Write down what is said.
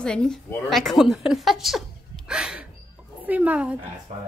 Amis. Fait qu'on a la chance. C'est malade.